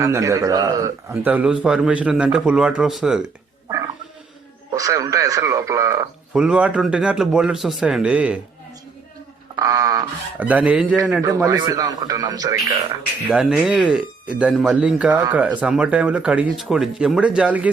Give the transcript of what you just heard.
ఉందండి అక్కడ. అంత లూజ్ ఫార్మేషన్ ఉందంటే ఫుల్ వాటర్ వస్తుంది. వస్తాయి, ఉంటాయా సార్ లోపల? ఫుల్ వాటర్ ఉంటేనే అట్లా బోల్డర్స్ వస్తాయండి. దాన్ని ఏం చేయండి అంటే మళ్ళీ పెడదాం అనుకుంటున్నాం సార్ ఇంకా. దాన్ని మళ్ళీ ఇంకా సమ్మర్ టైంలో కడిగించుకోండి. ఎమ్మడే జాలికి.